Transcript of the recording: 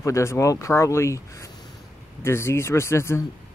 With as well, probably disease resistant.